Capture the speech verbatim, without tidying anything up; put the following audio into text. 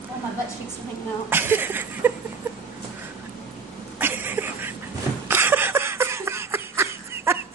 Oh, my butt cheeks are hanging out.